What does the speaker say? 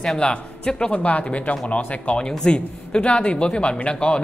Xem là chiếc ROG Phone 3 thì bên trong của nó sẽ có những gì. Thực ra thì với phiên bản mình đang có ở